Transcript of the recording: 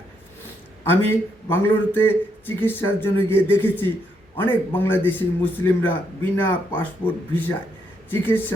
আমি বাংগালুরুতে চিকিৎসার জন্য গিয়ে দেখেছি অনেক বাংলাদেশি মুসলিমরা বিনা পাসপোর্ট ভিসায় চিকিৎসা।